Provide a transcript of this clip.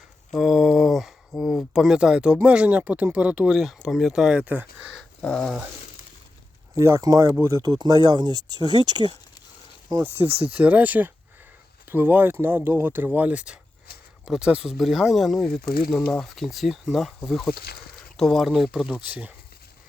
Пам'ятаєте обмеження по температурі, пам'ятаєте, як має бути тут наявність гички. Ось ці всі ці речі впливають на довготривалість процесу зберігання, ну і відповідно в кінці на виход товарної продукції.